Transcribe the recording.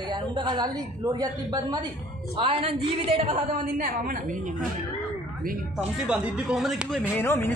ගෑනුන්ට සල්ලි ලොරියක් තිබ්බත් මදි. ආයෙ නම් ජීවිතේට කසාද බඳින්නේ නෑ මම නම්. තමුසේ බඳිද්දි කොහොමද කිව්වේ මෙහෙ එනවා?